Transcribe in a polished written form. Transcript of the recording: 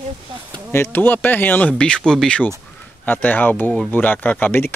É tu aperreando os bichos por bicho aterrar o buraco que eu acabei de